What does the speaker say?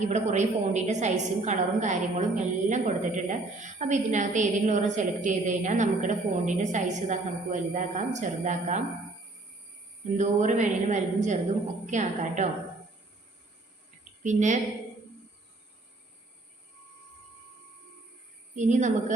ഇവിടെ കുറേ ഫോണ്ടിന്റെ സൈസും കളറും കാര്യങ്ങളും എല്ലാം കൊടുത്തിട്ടുണ്ട്. അപ്പോൾ ഇതിനകത്ത് ഏതെങ്കിലും ഒരെണ്ണം സെലക്ട് ചെയ്ത് കഴിഞ്ഞാൽ നമുക്കിവിടെ ഫോണ്ടിന്റെ സൈസ് ഇതാ നമുക്ക് വലുതാക്കാം, ചെറുതാക്കാം, എന്തോരം വേണേലും വലുതും ചെറുതും ഒക്കെ ആക്കാം കേട്ടോ. പിന്നെ ഇനി നമുക്ക്